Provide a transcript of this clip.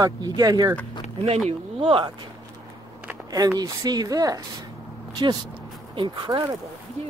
You get here and then you look and you see this just incredible view.